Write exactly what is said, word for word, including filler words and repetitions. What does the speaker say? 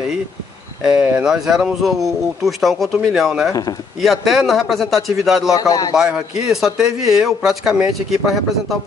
Aí, é, nós éramos o, o Tostão contra o milhão, né? E até na representatividade local do bairro aqui, só teve eu praticamente aqui para representar o